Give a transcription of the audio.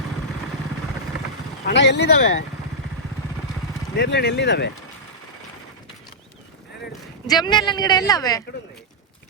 ಅಣ್ಣ, ಎಲ್ಲಿದ್ದಾವೆ ನೇರ್ಲೆಹಣ್ಣು? ಎಲ್ಲಿದ್ದಾವೆ? ಜಮ್ನೇರ್ಲನ್ ಗಿಡ ಎಲ್ಲವೇ?